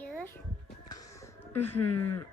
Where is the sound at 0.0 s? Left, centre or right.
Centre.